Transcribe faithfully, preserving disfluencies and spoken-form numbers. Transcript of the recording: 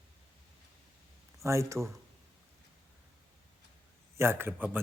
ಆಯಿತು, ಯಾಕ್ರಪ್ಪ.